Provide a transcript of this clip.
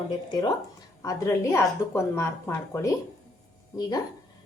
ಇರ್ತೀರೋ ಅದರಲ್ಲಿ ಅರ್ಧಕ್ಕೊಂದು ಮಾರ್ಕ್ ಮಾಡ್ಕೊಳ್ಳಿ. ಈಗ.